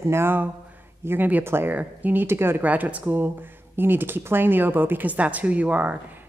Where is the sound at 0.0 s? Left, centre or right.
Right.